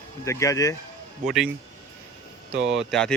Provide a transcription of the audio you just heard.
જગ્યા છે બોટિંગ, તો ત્યાંથી.